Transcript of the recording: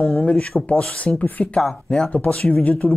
São números que eu posso simplificar, né? Então eu posso dividir tudo.